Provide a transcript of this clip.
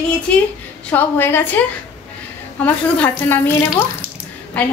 নিয়েছি, সব হয়ে গেছে, আমার শুধু ভাতটা নামিয়ে নেব। আর।